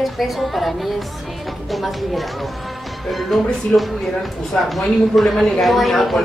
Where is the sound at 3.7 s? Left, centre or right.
Centre.